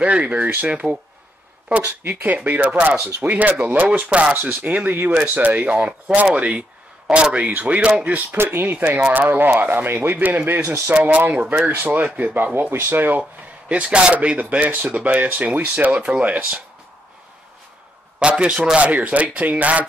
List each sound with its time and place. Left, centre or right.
0.0 s speech: right
2.0 s speech: right
8.4 s speech: right
12.7 s speech: right
13.7 s speech: right
18.2 s speech: right